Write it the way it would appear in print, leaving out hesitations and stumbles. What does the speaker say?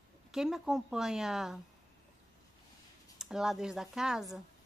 Quem me acompanha lá desde a casa,